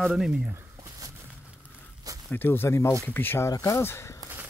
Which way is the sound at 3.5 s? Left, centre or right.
Left.